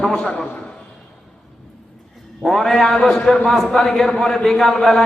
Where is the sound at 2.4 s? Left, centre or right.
Centre.